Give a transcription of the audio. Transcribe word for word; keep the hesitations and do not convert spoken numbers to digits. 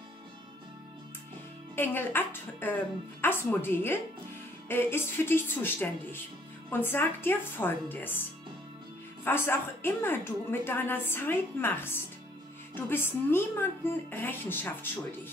Engel Ad, äh, Asmodel äh, ist für dich zuständig und sagt dir Folgendes. Was auch immer du mit deiner Zeit machst, du bist niemandem Rechenschaft schuldig.